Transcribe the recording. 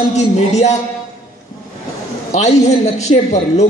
की मीडिया आई है नक्शे पर। लोग।